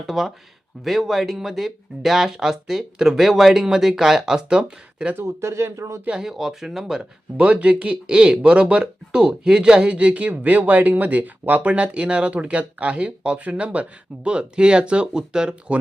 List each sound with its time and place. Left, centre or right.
0.1 s speech: centre
4.4 s speech: centre
5.2 s speech: right
6.1 s speech: centre; by 11.7 s right
11.7 s speech: right